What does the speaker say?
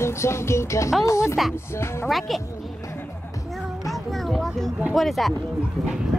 Oh, what's that? A racket? No, that's not a racket. What is that?